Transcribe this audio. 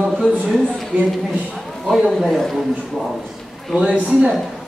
1970 o yılda yapılmış bu havuz. Dolayısıyla